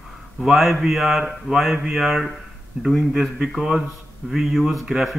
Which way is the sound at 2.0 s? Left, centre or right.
Centre.